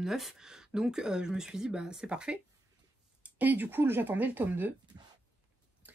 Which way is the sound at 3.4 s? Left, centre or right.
Right.